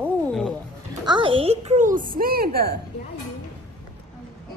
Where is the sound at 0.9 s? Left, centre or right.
Centre; by 2.7 s right.